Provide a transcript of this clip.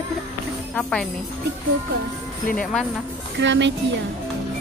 Apa ini? Stick boba. Beli di mana? Gramedia.